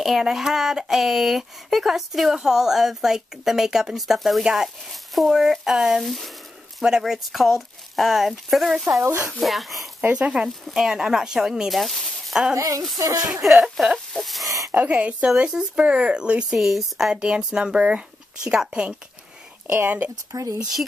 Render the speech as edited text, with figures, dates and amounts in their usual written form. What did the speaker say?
And I had a request to do a haul of like the makeup and stuff that we got for whatever it's called, for the recital. Yeah. There's my friend. And I'm not showing me though. Thanks. Okay, so this is for Lucy's dance number. She got pink. And it's pretty. She